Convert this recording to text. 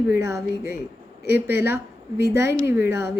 વેળા આવી ગઈ. એ પહેલાં વિદાયની વેળા આવી.